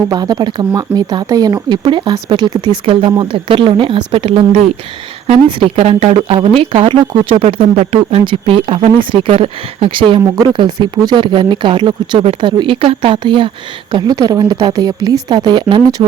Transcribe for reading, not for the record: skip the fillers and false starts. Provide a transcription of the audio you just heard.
బాధపడకమ్మా, మీ తాతయ్యను ఇప్పుడే హాస్పిటల్కి తీసుకెళ్దాము, దగ్గరలోనే హాస్పిటల్ ఉంది అని శ్రీకర్ అంటాడు. అవని కారులో కూర్చోబెడదాం బట్టు అని చెప్పి అవని, శ్రీకర్, అక్షయ ముగ్గురు కలిసి పూజారి గారిని కారులో కూర్చోబెడతారు. ఇక తాతయ్య కళ్ళు తెరవండి తాతయ్య, ప్లీజ్ తాతయ్య, నన్ను.